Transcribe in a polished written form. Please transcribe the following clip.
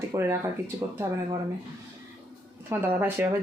করে রাখার কিছু করতে হবে না গরমে। তোমার দাদাভাই সেভাবে।